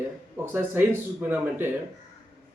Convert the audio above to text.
ఒకసారి సైన్స్ పోయినామంటే.